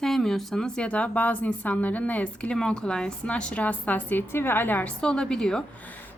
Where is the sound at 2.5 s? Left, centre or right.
Centre; by 4.8 s left.